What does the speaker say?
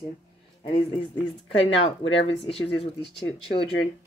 And he's cutting out whatever his issues is with these children.